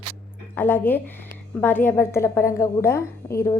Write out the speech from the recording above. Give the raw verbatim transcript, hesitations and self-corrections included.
అలాగే భార్యాభర్తల పరంగా కూడా ఈరోజు.